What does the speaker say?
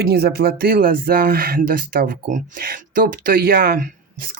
Сьогодні заплатила за доставку. Тобто я